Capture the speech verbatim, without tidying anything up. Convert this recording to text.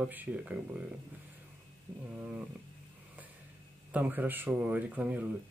Вообще, как бы, там хорошо рекламируют.